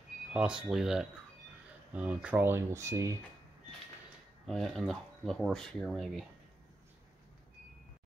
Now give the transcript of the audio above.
Possibly that trolley, we'll see. Oh, yeah, and the horse here maybe.